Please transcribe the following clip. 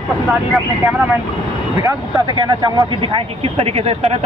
पसंद आ रही है। अपने कैमरामैन विकास गुप्ता से कहना चाहूँगा कि दिखाएं कि किस तरीके से तरह।